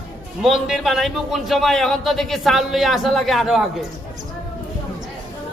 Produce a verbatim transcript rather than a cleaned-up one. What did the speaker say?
মন্দির বানাইবো কোন সময়? এখন তো দেখি চাল লইয়া আসা লাগে আরো আগে।